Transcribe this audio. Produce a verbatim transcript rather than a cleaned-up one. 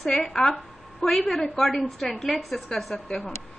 से आप कोई भी record instantly access कर सकते हो।